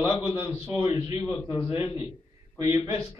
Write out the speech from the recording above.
Lagodan svoj život na zemlji, koji je bez